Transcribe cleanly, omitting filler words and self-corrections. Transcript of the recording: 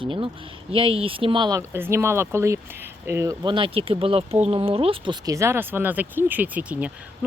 Ну, я її знімала, коли вона тільки була в повному розпуску. Зараз вона закінчує цвітіння. Ну,